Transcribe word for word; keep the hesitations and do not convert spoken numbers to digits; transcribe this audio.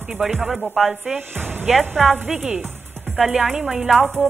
की बड़ी खबर भोपाल से, गैस त्रासदी की कल्याणी महिलाओं को।